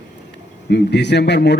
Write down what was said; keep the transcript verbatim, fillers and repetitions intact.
December మూడు.